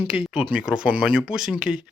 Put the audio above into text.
Тут мікрофон манюпусінький.